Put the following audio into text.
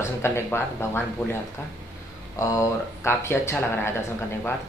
दर्शन करने के बाद भगवान भोलेनाथ का, और काफ़ी अच्छा लग रहा है दर्शन करने के बाद।